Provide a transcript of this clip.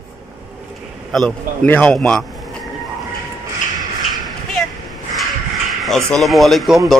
Hello, নিহাও মা। আসসালামু আলাইকুম।